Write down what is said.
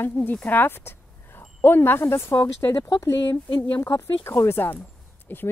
Die Kraft und machen das vorgestellte Problem in Ihrem Kopf nicht größer. Ich